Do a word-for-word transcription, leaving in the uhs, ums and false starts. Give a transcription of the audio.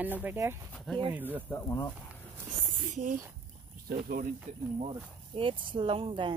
And over there. Here. I think we need to lift that one up. See? Just so it ain't sitting in water. It's longan.